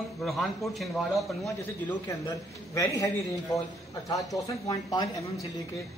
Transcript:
बुरहानपुर, छिंदवाड़ा, पनुआ जैसे जिलों के अंदर very heavy rainfall अर्थात 64.5 mm से लेकर